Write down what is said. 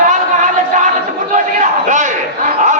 6 லட்சம் 6 லட்சம் கொடுத்து வச்சுக்கிறேன். டேய், 6.